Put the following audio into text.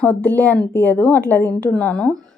వద్దులే అనిపించదు, అట్లా తింటున్నాను.